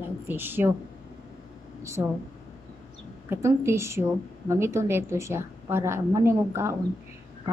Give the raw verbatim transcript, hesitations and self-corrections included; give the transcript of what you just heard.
Og tissue. So katong tissue gamiton dito siya para ang manimog kaon.